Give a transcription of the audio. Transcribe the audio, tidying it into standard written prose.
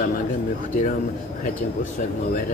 მაგრამ მივხვდი, რომ ხაჭაპურს ვერ მოვერე.